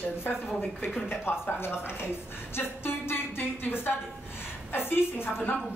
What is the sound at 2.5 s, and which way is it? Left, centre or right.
A woman's voice, left.